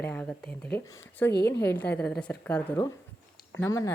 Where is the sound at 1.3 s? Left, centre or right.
Left.